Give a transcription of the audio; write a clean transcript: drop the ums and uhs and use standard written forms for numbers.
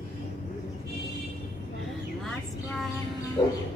And last one.